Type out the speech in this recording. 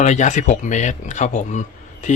ระยะ 16 เมตรครับผมที่